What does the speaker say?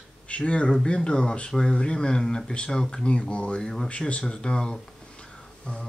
Шри Ауробиндо в свое время написал книгу и вообще создал